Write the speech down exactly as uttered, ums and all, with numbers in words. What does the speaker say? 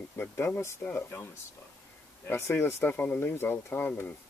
The dumbest stuff. Dumbest stuff. Yeah. I see this stuff on the news all the time, and.